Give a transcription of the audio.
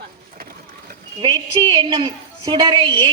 வெற்றி என்னும் சுடரை.